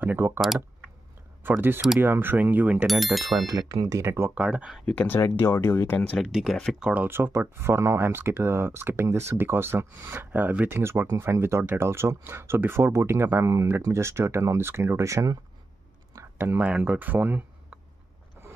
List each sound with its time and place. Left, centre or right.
0.0 s speech: right
1.4 s speech: right
2.9 s speech: centre
3.4 s speech: right
4.0 s speech: right
4.4 s speech: centre
5.3 s speech: left
6.2 s speech: centre
6.8 s speech: centre
7.1 s speech: right
10.8 s speech: right
16.3 s speech: right